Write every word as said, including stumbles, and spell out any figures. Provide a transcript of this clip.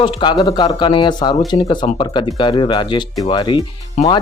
ಕಾಗದ ಕಾರ್ಖಾನೆಯ ಸಾರ್ವಜನಿಕ ಸಂಪರ್ಕಾಧಿಕಾರಿ ರಾಜೇಶ್ ತಿವಾರಿ, ಮಾಜಿ.